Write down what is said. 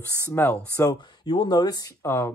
Smell. So you will notice